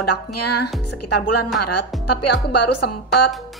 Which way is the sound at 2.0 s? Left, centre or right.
Left.